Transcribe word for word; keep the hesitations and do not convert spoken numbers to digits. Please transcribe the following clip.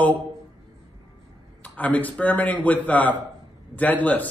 I'm experimenting with uh, deadlifts.